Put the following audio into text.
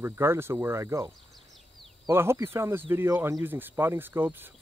Regardless of where I go. Well, I hope you found this video on using spotting scopes.